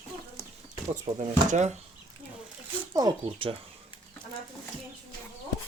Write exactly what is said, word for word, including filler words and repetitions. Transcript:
Pod spodem jeszcze. O kurczę. A na tym zdjęciu nie było?